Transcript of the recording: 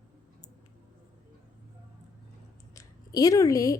ಈರುಳ್ಳಿ.